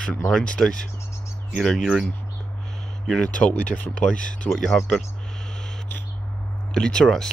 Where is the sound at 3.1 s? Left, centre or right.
Centre.